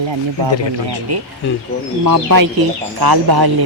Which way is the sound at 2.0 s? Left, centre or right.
Right.